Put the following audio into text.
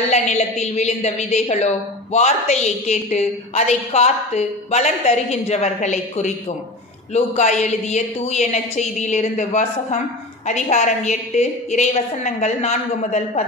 நல்ல நிலத்தில் விழுந்த விதைகளோ வார்த்தையை கேட்டு அதை காத்து பலன் தருகின்றவர்களை குறிக்கும். லூக்கா எழுதிய தூய நற்செய்தியிலிருந்து வாசகம், அதிகாரம் 8, இறைவசனங்கள் 4 முதல்.